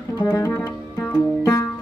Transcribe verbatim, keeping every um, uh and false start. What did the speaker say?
(no speech)